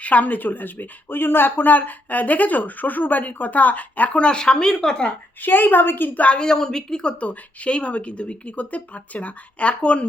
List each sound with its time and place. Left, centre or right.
0.0 s a woman's voice: left; by 5.0 s centre
5.4 s a woman's voice: left
6.1 s speech: left
6.4 s speech: centre
7.2 s speech: left